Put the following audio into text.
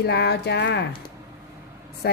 ลาวจ้า ใส่